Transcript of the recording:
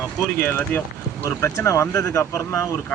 கோரிக்கை எல்லாத்தையும் ஒரு பிரச்சனை வந்ததுக்கு அப்புறம் தான் ஒரு.